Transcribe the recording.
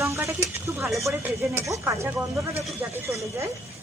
লঙ্কাটাকে একটু ভালো করে ভেজে নেব, কাঁচা গন্ধটা যাতে চলে যায়।